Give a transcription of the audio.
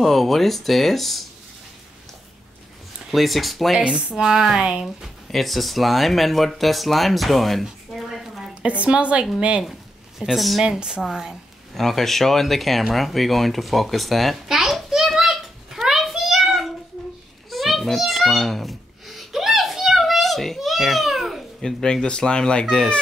Oh, what is this? Please explain. It's slime. It's a slime, and what the slime's doing? It smells like mint. It's a mint slime. Okay, show in the camera. We're going to focus that. Can I feel it? Can I feel it? Mint slime. Can I feel it? See? Here. You bring the slime like this.